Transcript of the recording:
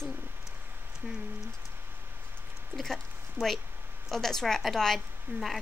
I'm gonna cut. Wait. Oh, that's right. I died.